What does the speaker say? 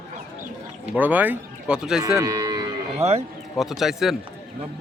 বড় ভাই, কত চাইছেন? ভাই? কত চাইছেন?